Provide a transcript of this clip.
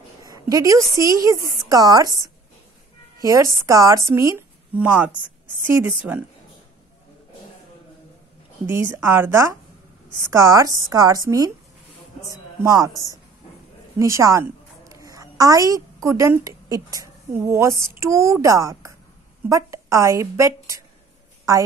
Did you see his scars? Here scars mean marks. See this one. These are the scars. Scars mean marks. Nishan. I couldn't, it was too dark, but I bet. I